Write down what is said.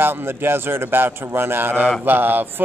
Out in the desert, about to run out of